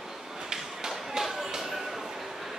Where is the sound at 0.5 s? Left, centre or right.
Centre.